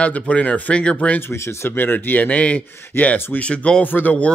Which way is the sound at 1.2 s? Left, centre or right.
Left.